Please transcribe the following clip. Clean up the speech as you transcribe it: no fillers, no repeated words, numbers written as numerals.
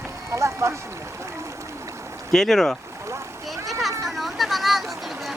Allah bak şimdi. Gelir o. Gelecek az sonra onu da bana alıştırdı.